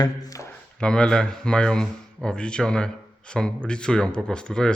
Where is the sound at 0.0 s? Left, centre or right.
Left.